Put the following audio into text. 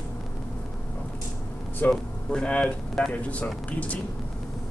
So we're going to add back edges, so B to T.